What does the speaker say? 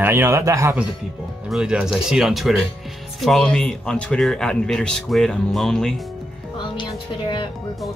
You know, that happens to people. It really does. I see it on Twitter. Follow me on Twitter @invadersquid. I'm lonely. Follow me on Twitter at